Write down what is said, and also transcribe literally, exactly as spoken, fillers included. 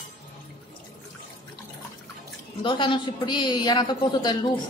Ndoshta në Shqipëri janë ato kostot e luftës.